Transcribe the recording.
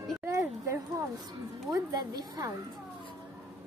They built their homes with wood that they found.